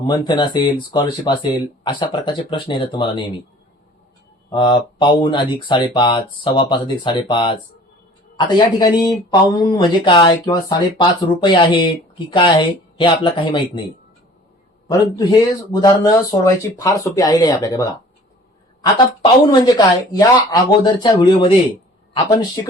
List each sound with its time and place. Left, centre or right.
0.0 s speech: centre
4.5 s speech: centre
14.8 s speech: centre